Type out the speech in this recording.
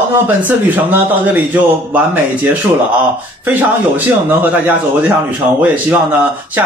那么本次旅程呢，到这里就完美结束了啊！非常有幸能和大家走过这趟旅程，我也希望呢下。